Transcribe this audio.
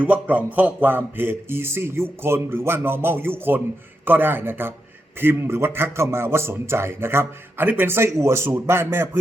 ว่ากล่องข้อความเพจ Easy ยุคนหรือว่า Normal ยุคนก็ได้นะครับ พิมพ์หรือว่าทักเข้ามาว่าสนใจนะครับ อันนี้เป็นไส้อั่วสูตรบ้านแม่